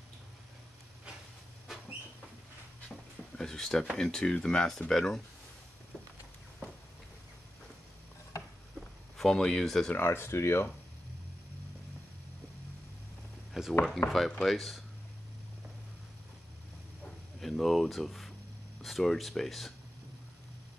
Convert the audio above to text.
As we step into the master bedroom, formerly used as an art studio, has a working fireplace and loads of storage space.